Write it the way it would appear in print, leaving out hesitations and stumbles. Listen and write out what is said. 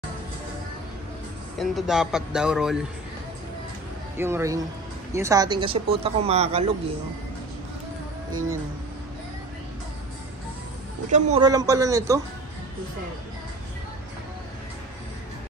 Ganito dapat daw roll. Yung ring. Yung sa atin kasi puta kumakalog eh. Oh. Ganyan. Puta, mura lang pala nito. 2.7.